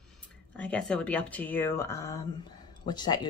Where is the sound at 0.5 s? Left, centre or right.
Centre.